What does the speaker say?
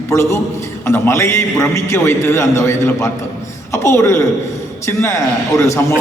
இப்பொழுதும் அந்த மலையை பிரமிக்க வைத்தது அந்த வயதில் பார்த்தது. அப்போது ஒரு சின்ன ஒரு சம்பவம்.